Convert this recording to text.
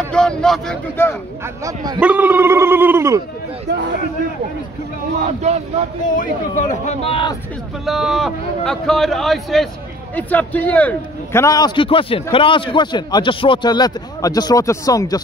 Done nothing to them. I love my people who have done nothing. Or you can follow Hamas, Hezbollah, Al-Qaeda, ISIS. It's up to you. Can I ask you a question? Can I ask you a question? I just wrote a letter. I just wrote a song just.